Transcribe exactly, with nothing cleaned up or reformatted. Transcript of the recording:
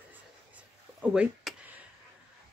Awake.